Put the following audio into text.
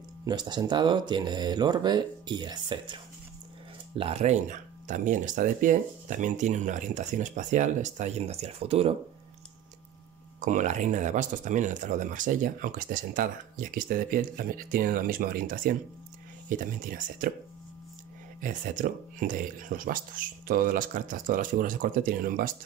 No está sentado, tiene el orbe y el cetro. La reina también está de pie, también tiene una orientación espacial, está yendo hacia el futuro. Como la reina de bastos también en el tarot de Marsella, aunque esté sentada y aquí esté de pie, tienen la misma orientación. Y también tiene el cetro. El cetro de los bastos. Todas las cartas, todas las figuras de corte tienen un basto.